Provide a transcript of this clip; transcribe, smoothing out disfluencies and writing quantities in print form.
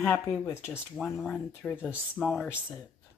Happy with just one run through the smaller sieve.